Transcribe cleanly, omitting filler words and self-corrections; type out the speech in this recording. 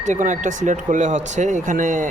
যে কোনো একটা সিলেক্ট করলে হচ্ছে। এখানে।